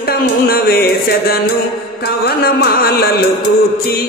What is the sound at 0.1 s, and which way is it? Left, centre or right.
Music, left.